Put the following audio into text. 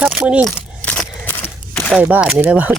ครับมื้อนี้ ใกล้บ้านนี่แหละบ่าว